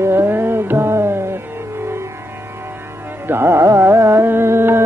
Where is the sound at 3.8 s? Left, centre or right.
Right.